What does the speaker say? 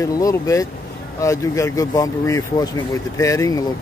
A little bit. I do got a good bumper reinforcement with the padding, a little.